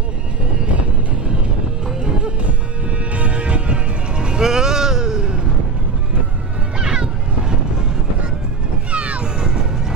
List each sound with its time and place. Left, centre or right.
2.0 s music: centre
6.8 s music: centre
8.9 s music: right
9.4 s music: centre